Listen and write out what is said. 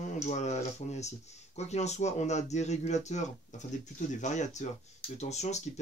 On doit la fournir ici. Quoi qu'il en soit, on a des régulateurs, enfin plutôt des variateurs de tension, ce qui